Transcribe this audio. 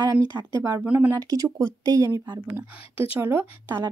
আর আমি থাকতে পারবো না, মানে আর কিছু করতেই আমি পারবো না। তো চলো তালা।